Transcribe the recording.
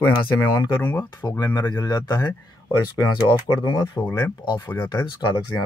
तो यहाँ से मैं ऑन करूँगा तो फॉग लैम्प मेरा जल जाता है और इसको यहाँ से ऑफ कर दूंगा तो fog lamp of हो जाता है। इसका अलग से यहाँ।